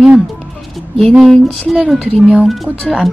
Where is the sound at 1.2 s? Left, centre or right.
Centre.